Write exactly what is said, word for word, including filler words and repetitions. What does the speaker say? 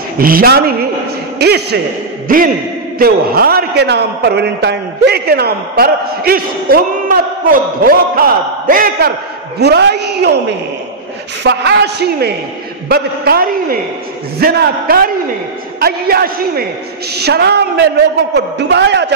यानी इस दिन त्योहार के नाम पर, वैलेंटाइन डे के नाम पर इस उम्मत को धोखा देकर बुराइयों में, फहाशी में, बदकारी में, ज़िनाकारी में, अय्याशी में, शराब में लोगों को डुबाया जा।